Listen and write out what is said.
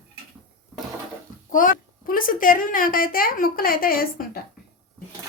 కూర పులుసు తెరిలినాకైతే ముక్కలు అయితే వేసుకుంటా.